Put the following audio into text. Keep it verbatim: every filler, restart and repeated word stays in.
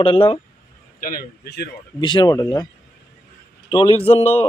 Model না? কেন, বিশের মডেল। বিশের মডেল না? ট্রলির জন্য।